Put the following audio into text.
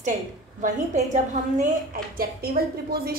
वहीं पे जब हमने एडजेक्टिवल प्रीपोजिशन।